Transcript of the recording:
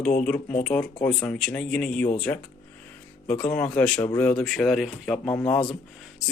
Doldurup motor koysam içine yine iyi olacak. Bakalım arkadaşlar, buraya da bir şeyler yapmam lazım. Siz